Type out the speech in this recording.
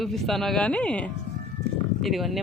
చూపిస్తానో కానీ ఇదిగో.